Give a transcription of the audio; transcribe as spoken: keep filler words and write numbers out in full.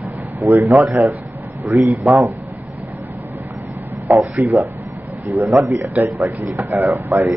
will not have rebound of fever. He will not be attacked by uh, by.